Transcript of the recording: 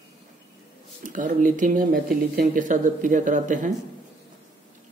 Carb lithium या methyl lithium के साथ जब क्रिया कराते हैं।